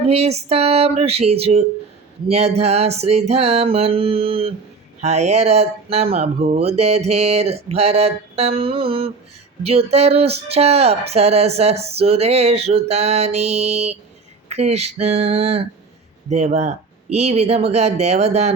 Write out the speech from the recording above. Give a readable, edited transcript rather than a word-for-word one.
భీస్తామృషిషు న్యధాశ్రిధామన్ హయరత్నమభూదధేర్భరత్నం ద్యుతరుశ్చాప్సరసః సురేషు తాని. కృష్ణ దేవా, ఈ విధముగా దేవదాన.